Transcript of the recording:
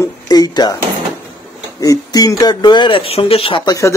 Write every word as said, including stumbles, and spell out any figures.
এইটা, এই তিনটা ড্রয়ার একসঙ্গে সাতাশ হাজার।